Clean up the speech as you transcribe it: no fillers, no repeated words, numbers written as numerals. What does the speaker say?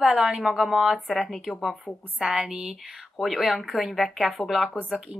Vállalni magamat, szeretnék jobban fókuszálni, hogy olyan könyvekkel foglalkozzak.